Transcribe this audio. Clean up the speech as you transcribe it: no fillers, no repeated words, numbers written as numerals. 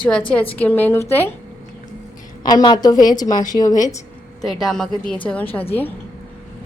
আছে আজকের মেনুতে। আর মা তো ভেজ, মাসিও ভেজ, তো এটা আমাকে দিয়েছে এখন সাজিয়ে।